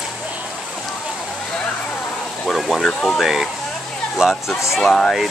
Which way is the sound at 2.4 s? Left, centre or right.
Centre.